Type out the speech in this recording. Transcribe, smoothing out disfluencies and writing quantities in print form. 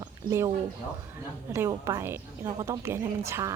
เร็ว เร็วไป เราก็ต้องเปลี่ยนให้มันช้า